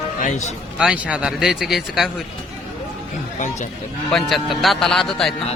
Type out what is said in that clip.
80. 80,000. द्यायचं घ्यायचं काय होईल? 75. 75. दाताला आदत आहेत ना?